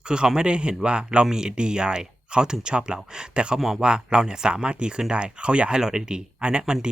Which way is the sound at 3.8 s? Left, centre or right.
Right.